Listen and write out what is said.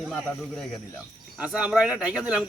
মাথা ঢুকে রেখে দিলাম। আচ্ছা, আমরা এটা ঢেকে দিলাম।